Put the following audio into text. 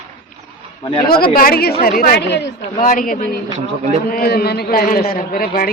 ಮನೆ? ಇವಾಗ ಬಾಡಿಗೆ ಸರ್ ಇರೋದು. ಬಾಡಿಗೆ. ಮನೆಗಳಿಲ್ಲ ಸರ್, ಬರೀ ಬಾಡಿಗೆ.